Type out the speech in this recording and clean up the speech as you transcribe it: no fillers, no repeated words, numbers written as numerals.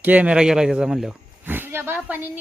Camera गेला त्याचा म्हणल्यावर. तुझ्या बापाने.